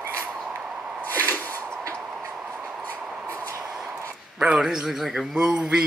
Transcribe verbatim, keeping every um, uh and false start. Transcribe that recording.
Bro, this looks like a movie.